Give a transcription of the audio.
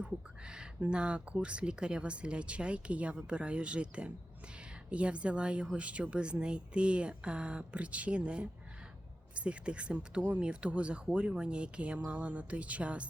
Відгук на курс лікаря Василя Чайки "Я вибираю жити". Я взяла його, щоб знайти причини всіх тих симптомів, того захворювання, яке я мала на той час.